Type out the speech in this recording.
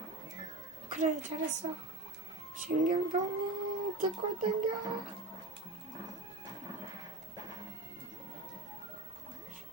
그래, 잘했어. 신경통이 딛고 땡겨.